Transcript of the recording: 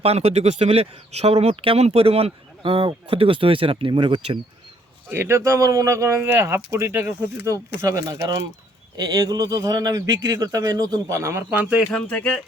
পান ক্ষতিগ্রস্ত মিলে সর্বমোট কেমন পরিমাণ ক্ষতিগ্রস্ত হয়েছেন আপনি মনে করছেন? এটা তো আমার মনে করেন যে হাফ কোটি টাকার ক্ষতি তো পোষাবে না, কারণ এগুলো তো ধরেন আমি বিক্রি করতাম এই নতুন পান, আমার পান তো এখান থেকে।